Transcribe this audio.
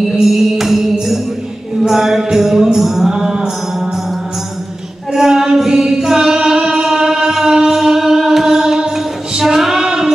વાટમાં Radhika. Shyam.